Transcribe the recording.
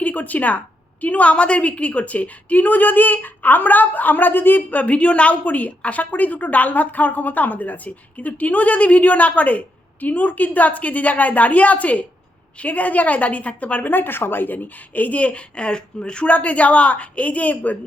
করছি না, টিনু আমাদের বিক্রি করছে। টিনু যদি আমরা যদি ভিডিও নাও করি, আশা করি দুটো ডাল ভাত খাওয়ার ক্ষমতা আমাদের আছে। কিন্তু টিনু যদি ভিডিও না করে, টিনুর কিন্তু আজকে যে জায়গায় দাঁড়িয়ে আছে সে জায়গায় দাঁড়িয়ে থাকতে পারবে না, এটা সবাই জানি। এই যে সুরাটে যাওয়া, এই যে।